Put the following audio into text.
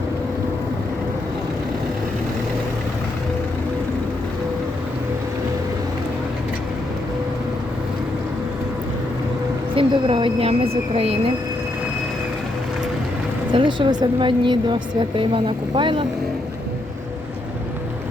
Всім доброго дня, ми з України. Залишилося 2 дні до свята Івана Купайла.